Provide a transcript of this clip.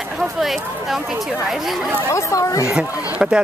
Hopefully that won't be too hard. Oh, sorry. But that.